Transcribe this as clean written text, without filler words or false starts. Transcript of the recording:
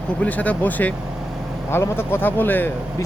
কপিলের সাথে বসে ভালো মতো কথা বলে।